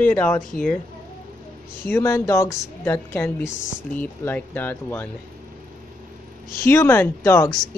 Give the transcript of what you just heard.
It out here. Human dogs that can be sleep like that one. Human dogs.